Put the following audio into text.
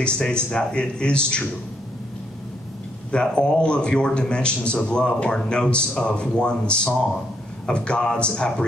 States that it is true, that all of your dimensions of love are notes of one song, of God's